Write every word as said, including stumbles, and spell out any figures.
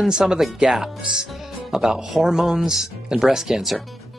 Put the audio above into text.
Some of the gaps about hormones and breast cancer.